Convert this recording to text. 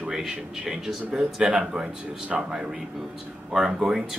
Situation changes a bit, then I'm going to start my reboot, or I'm going to